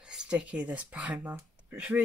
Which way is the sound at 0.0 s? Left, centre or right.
Centre.